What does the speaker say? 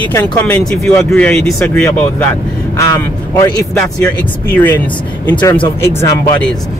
You can comment if you agree or you disagree about that, or if that's your experience in terms of exam bodies.